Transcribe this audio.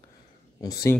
Uns 5.